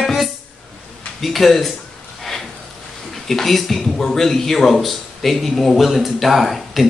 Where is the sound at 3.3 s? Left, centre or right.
Centre.